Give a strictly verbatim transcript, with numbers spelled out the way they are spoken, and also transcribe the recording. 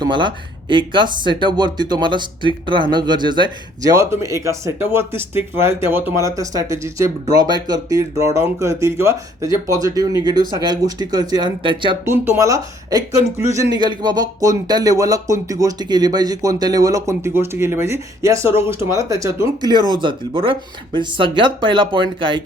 तुम्हाला एका सेटअपवरती तुम्हाला स्ट्रिक्ट राहणं गरजेचं आहे. जेव्हा तुम्ही एका सेटअपवरती स्ट्रिक्ट राहाल, तेव्हा तुम्हाला त्या स्ट्रॅटेजीचे ड्रॉबॅक करतील, ड्रॉडाऊन करतील किंवा त्याचे पॉझिटिव्ह, निगेटिव्ह सगळ्या गोष्टी कळतील आणि त्याच्यातून तुम्हाला एक कन्क्लुजन निघेल की बाबा कोणत्या लेवलला कोणती गोष्ट केली पाहिजे, कोणत्या लेवलला कोणती गोष्ट केली पाहिजे. या सर्व गोष्टी तुम्हाला त्याच्यातून क्लिअर होत जातील, बरोबर? म्हणजे सगळ्यात पहिला पॉईंट काय?